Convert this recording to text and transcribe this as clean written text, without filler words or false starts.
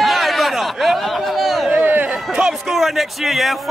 My brother. Top scorer next year, yeah?